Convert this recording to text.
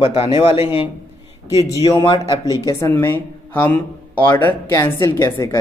बताने वाले हैं कि जियोमार्ट एप्लीकेशन में हम ऑर्डर कैंसिल कैसे करें।